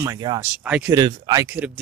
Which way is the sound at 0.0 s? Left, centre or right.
Centre.